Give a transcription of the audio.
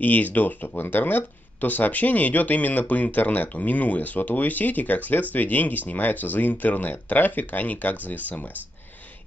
и есть доступ в интернет, то сообщение идет именно по интернету, минуя сотовую сеть, и как следствие деньги снимаются за интернет-трафик, а не как за СМС.